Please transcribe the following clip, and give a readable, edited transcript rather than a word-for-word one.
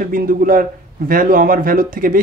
বিন্দুগুলার value আমার ভ্যালুর থেকে বেশি।